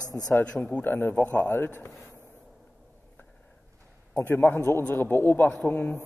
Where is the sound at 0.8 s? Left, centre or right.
Left.